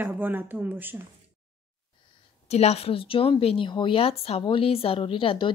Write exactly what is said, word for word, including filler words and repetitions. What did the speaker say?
Нигаҳбонатон бошад. Дилафрӯзҷон, бениҳоят саволи заруриро.